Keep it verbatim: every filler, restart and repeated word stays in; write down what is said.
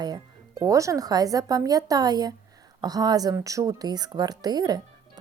Кожен хай запам'ятає. Газом чути із квартири.